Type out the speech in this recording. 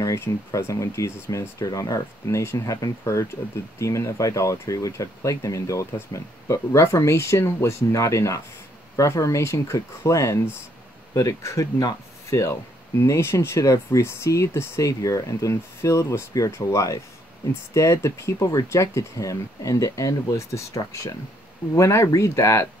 Generation present when Jesus ministered on earth. The nation had been purged of the demon of idolatry which had plagued them in the Old Testament. But Reformation was not enough. Reformation could cleanse, but it could not fill. The nation should have received the Savior and been filled with spiritual life. Instead, the people rejected him, and the end was destruction. When I read that,